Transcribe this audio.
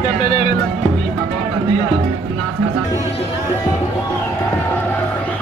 A vedere la.